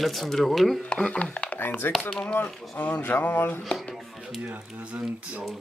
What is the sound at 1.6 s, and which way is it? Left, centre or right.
Speech, left.